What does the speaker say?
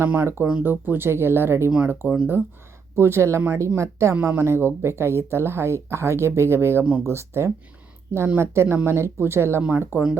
ಮಾಡಿಕೊಂಡು ಪೂಜೆಗೆಲ್ಲ ರೆಡಿ ಮಾಡಿಕೊಂಡು ಪೂಜೆ ಎಲ್ಲ ಮಾಡಿ ಮತ್ತೆ ಅಮ್ಮ ಮನೆಗೆ ಹೋಗ್ಬೇಕಾಗಿತ್ತಲ್ಲ, ಹಾಗೆ ಬೇಗ ಬೇಗ ಮುಗಿಸ್ದೆ ನಾನು. ಮತ್ತೆ ನಮ್ಮ ಮನೇಲಿ ಪೂಜೆ ಎಲ್ಲ ಮಾಡಿಕೊಂಡು.